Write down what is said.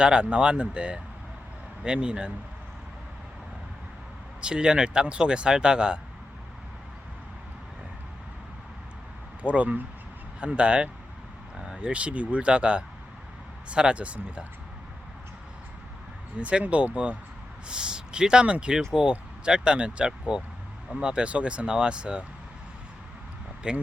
잘 안 나왔는데 매미는 7년을 땅속에 살다가 보름 한 달 열심히 울다가 사라졌습니다. 인생도 뭐 길다면 길고 짧다면 짧고 엄마 뱃속에서 나와서